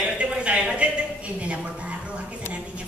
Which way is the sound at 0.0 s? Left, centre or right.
Centre.